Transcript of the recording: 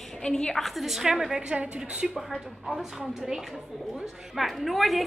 En hier achter de schermen werken zij natuurlijk super hard om alles gewoon te regelen voor ons. Maar Noor die heeft